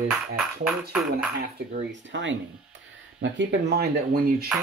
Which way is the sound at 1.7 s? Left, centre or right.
Right.